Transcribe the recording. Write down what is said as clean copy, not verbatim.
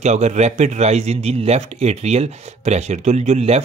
क्या होगा? Rapid rise in the left atrial pressure. तो जो लेफ्ट